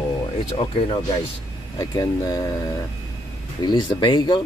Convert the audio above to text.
It's okay now, guys. I can release the vehicle.